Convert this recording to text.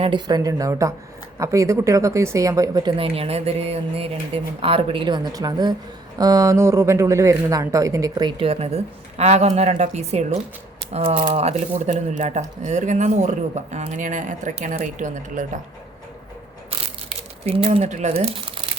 Different ഉണ്ടാവും കേട്ടോ. അപ്പോൾ ഇത് കുട്ടികൾക്കൊക്കെ യൂസ് ചെയ്യാൻ പറ്റുന്നത് തന്നെയാണ്. ഇതൊരു 1, 2, 3, 6 പിടിയിൽ വന്നിട്ടുള്ളത്. അത് 100 രൂപേന്റെ ഉള്ളിൽ വരുന്നതാണ് കേട്ടോ ഇതിന്റെ റേറ്റ് വരുന്നത്. ആകെ ഒന്നോ രണ്ടോ പീസേ ഉള്ളൂ, അതിൽ കൂടുതലൊന്നും ഇല്ല കേട്ടോ. ഏറി വന്നാൽ 100 രൂപ, അങ്ങനെയാണ് എത്രയൊക്കെയാണ് റേറ്റ് വന്നിട്ടുള്ളത് കേട്ടോ. പിന്നെ വന്നിട്ടുള്ളത്